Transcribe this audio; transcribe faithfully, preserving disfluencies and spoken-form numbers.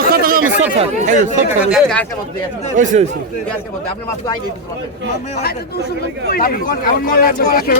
কত কম সব থাক, এই সব থাক। হয়েছে হয়েছে। আপনি মাছ।